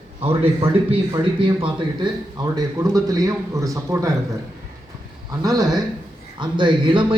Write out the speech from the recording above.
அவருடைய படிப்பையும் பார்த்துக்கிட்டு அவருடைய குடும்பத்திலையும் ஒரு சப்போர்ட்டாக இருந்தார். அதனால் அந்த இளமை.